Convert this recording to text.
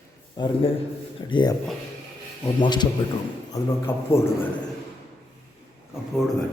பாருங்க, அடியே அப்பா, ஒரு மாஸ்டர் பெட்ரூம். அதில் கப்போர்டு வேறு, கப்போர்டு வேறு.